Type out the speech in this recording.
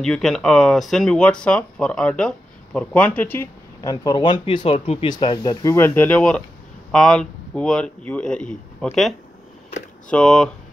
You can send me WhatsApp for order, for quantity, and for one piece or two piece like that. We will deliver all over UAE. Okay, so.